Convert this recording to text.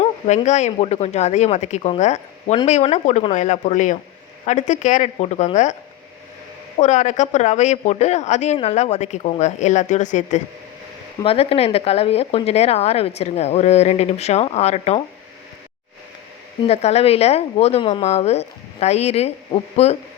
வெங்காயம் போட்டு கொஞ்சம் அதையும் வதக்கிக்கோங்க. ஒன் பை ஒன்னாக போட்டுக்கணும் எல்லா பொருளையும். அடுத்து கேரட் போட்டுக்கோங்க. ஒரு அரை கப் ரவையை போட்டு அதையும் நல்லா வதக்கிக்கோங்க எல்லாத்தையோடு சேர்த்து. வதக்கின இந்த கலவையை கொஞ்சம் நேரம் ஆற வச்சுருங்க. ஒரு 2 நிமிஷம் ஆறட்டும். இந்த கலவையில் கோதுமை மாவு, தயிர், உப்பு.